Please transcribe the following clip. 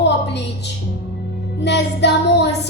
Опліч. Не здамося.